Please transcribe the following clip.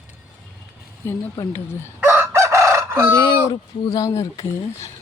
என்ன பண்ணுறது, ஒரே ஒரு பூ தாங்க இருக்குது.